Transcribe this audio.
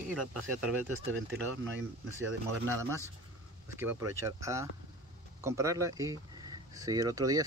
Y la pasé a través de este ventilador, no hay necesidad de mover nada más. Así que voy a aprovechar a compararla y seguir otro día.